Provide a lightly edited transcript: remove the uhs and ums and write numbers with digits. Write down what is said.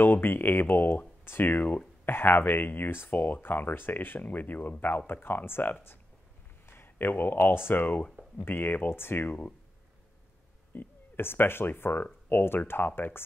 Be able to have a useful conversation with you about the concept. It will also be able to, especially for older topics,